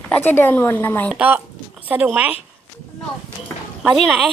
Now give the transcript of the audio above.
แล้วจะเดินวนทำไมโตะสนุกไหม สนุก มาที่ไหน